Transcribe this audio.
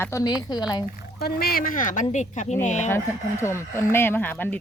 ต้นนี้คืออะไร ต้นแม่มหาบัณฑิตค่ะพี่แมว นี่นะคะท่านผู้ชมต้นแม่มหาบัณฑิต